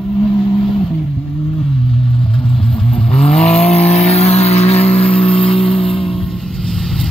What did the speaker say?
(no speech)